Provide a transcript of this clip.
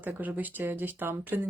Tego, żebyście gdzieś tam czynnie.